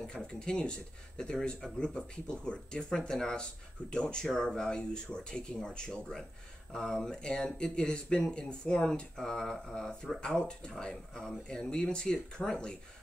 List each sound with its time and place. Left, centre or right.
0.0 s speech: centre
10.2 s speech: centre